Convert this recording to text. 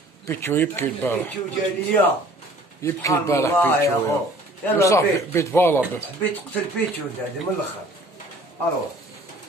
بيتشو يبكي البارح. بيتشو جالية. يبكي البارح بيتشو. يلا. وصافي بيت valable. حبيت تقتل بيتشو انت هذه من الآخر. أروح.